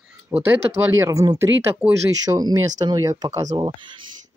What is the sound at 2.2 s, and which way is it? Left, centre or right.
Speech, right.